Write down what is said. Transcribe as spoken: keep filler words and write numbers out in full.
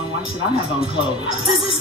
Why should I have on clothes?